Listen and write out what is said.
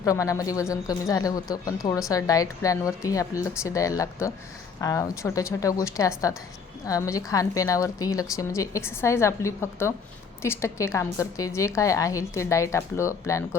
प्रमाणामध्ये वजन कमी झालं होतं, पण थोडंसं डाएट प्लॅनवरतीही आपलं लक्ष द्यायला लागतं. छोट्या छोट्या गोष्टी असतात, म्हणजे खानपिनावरतीही लक्ष, म्हणजे एक्सरसाइज आपली फक्त 30% काम करते. जे काय आहे ते डाएट आपलं प्लॅन.